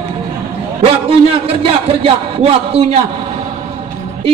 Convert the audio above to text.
Waktunya kerja, kerja. Waktunya.